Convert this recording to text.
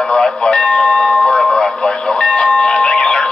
In the right place. We're in the right place. Over. Thank you, sir.